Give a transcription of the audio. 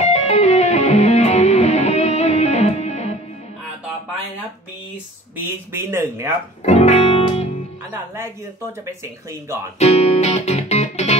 ต่อไปนะครับ B B B1 นะครับ อันดับแรกยืนต้นจะเป็นเสียงคลีนก่อน